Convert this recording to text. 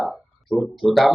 જોતજોતામાં.